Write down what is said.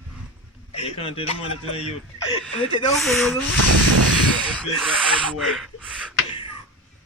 You can't tell the man that in the youth. Let it down for you. Boy.